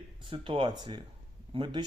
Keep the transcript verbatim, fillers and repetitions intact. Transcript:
Ситуації медичні.